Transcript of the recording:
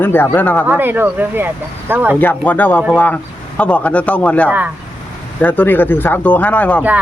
แบบแล้วนะครับ บ่ได้โลกเด้อเพียจ้ะแต่ว่า ต้องย้ำก่อนนะว่าเพราะว่าเขาบอกกันจะต้องวันแล้ว จ้า แต่ตัวนี้ก็ถึงสามตัวห้าน้อยพร้อม จ้า